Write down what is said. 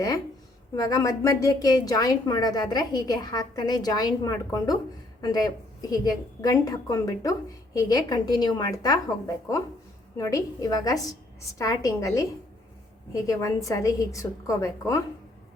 ಇವಾಗ ಮಧ್ಯ ಮಧ್ಯಕ್ಕೆ ಜಾಯಿಂಟ್ ಮಾಡೋದಾದರೆ ಹೀಗೆ ಹಾಕ್ತಾನೆ ಜಾಯಿಂಟ್ ಮಾಡಿಕೊಂಡು, ಅಂದರೆ ಹೀಗೆ ಗಂಟು ಹಾಕ್ಕೊಂಡ್ಬಿಟ್ಟು ಹೀಗೆ ಕಂಟಿನ್ಯೂ ಮಾಡ್ತಾ ಹೋಗಬೇಕು. ನೋಡಿ, ಇವಾಗ ಸ್ಟಾರ್ಟಿಂಗಲ್ಲಿ ಹೀಗೆ ಒಂದು ಸಾರಿ ಹೀಗೆ ಸುತ್ಕೋಬೇಕು.